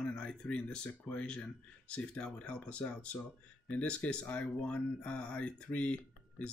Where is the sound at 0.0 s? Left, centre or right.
Centre.